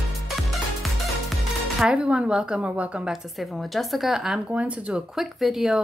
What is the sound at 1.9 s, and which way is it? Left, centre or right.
Speech, centre.